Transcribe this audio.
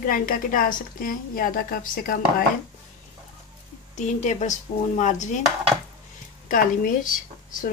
Grind करके डाल सकते हैं या आधा कप से कम oil, 3 table spoon margarine, काली मिर्च।